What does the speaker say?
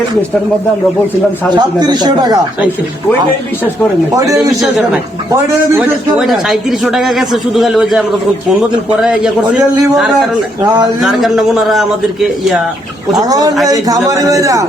লিস্টের মধ্যে আমরা বলছিলাম 3700 টাকা। ওইটাই বিশ্বাস করেন নাই। ওইটাই বিশ্বাস করে নাই। ওইটাই বিশ্বাস করে ওইটা নাই। 3700 টাকা গেছে শুধু খালি ওই যে আমরা তখন 15 দিন পরে ইয়া করছি, ওই যে লিভো যার কারণে ওনারা আমাদেরকে ইয়া এখন এই খামারি ভাইরা।